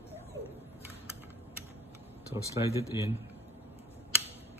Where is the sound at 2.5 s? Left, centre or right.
Centre.